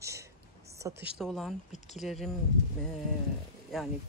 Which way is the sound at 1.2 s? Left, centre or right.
Centre.